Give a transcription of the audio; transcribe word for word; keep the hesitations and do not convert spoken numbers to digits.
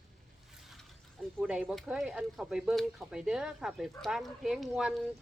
อันผู้ใดบ่เคย อันเข้าไปเบิ่งเข้าไปเด้อค่ะไปฟังเพลงม่วน